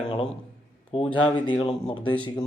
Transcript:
പൂജാവിധികളും നിർദ്ദേശിക്കുന്നു.